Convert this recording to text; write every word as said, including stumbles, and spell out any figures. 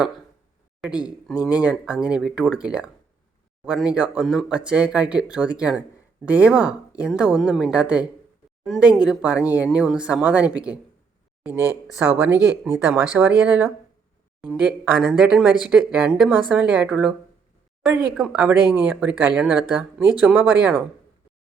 എടി, നിന്നെ ഞാൻ അങ്ങനെ വിട്ടുകൊടുക്കില്ല. വർണ്ണിക ഒന്നും ഒച്ചയേക്കായിട്ട് ചോദിക്കുകയാണ്, ദേവാ എന്താ ഒന്നും മിണ്ടാത്തേ? എന്തെങ്കിലും പറഞ്ഞ് എന്നെ ഒന്ന് സമാധാനിപ്പിക്കേ. പിന്നെ സൗപർണികെ, നീ തമാശ പറയലല്ലോ. നിന്റെ അനന്തേട്ടൻ മരിച്ചിട്ട് രണ്ട് മാസമല്ലേ ആയിട്ടുള്ളൂ. അപ്പോഴേക്കും അവിടെ എങ്ങനെയാ ഒരു കല്യാണം നടത്തുക? നീ ചുമ്മാ പറയാണോ?